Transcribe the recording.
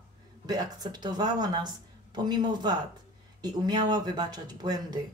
by akceptowała nas pomimo wad i umiała wybaczać błędy.